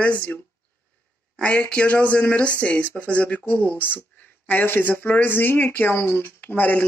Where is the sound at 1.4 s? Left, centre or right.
Left.